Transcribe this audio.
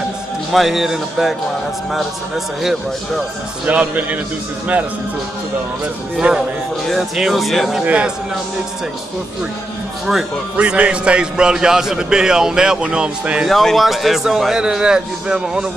You might hear it in the background. That's Madison. That's a hit right there. So y'all been introducing Madison to the rest of the world, man. Yeah, we passing out mixtapes for free. Free. Free mixtapes, brother. Y'all should have been here on that one, you know what I'm saying? Y'all watch this on internet, you feel me? On the